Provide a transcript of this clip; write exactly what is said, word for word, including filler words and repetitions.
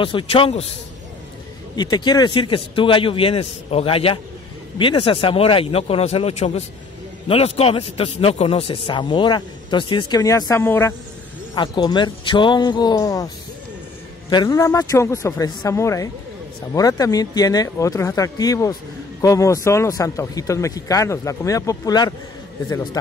Sus chongos. Y te quiero decir que si tú, gallo, vienes, o galla, vienes a Zamora y no conoces los chongos, no los comes, entonces no conoces Zamora. Entonces tienes que venir a Zamora a comer chongos. Pero no nada más chongos ofrece Zamora, ¿eh? Zamora también tiene otros atractivos, como son los antojitos mexicanos, la comida popular, desde los